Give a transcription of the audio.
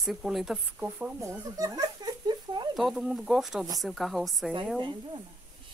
Circuleta ficou famoso, viu? Foi. Todo mundo gostou do seu carrossel. Tá vendo, Ana?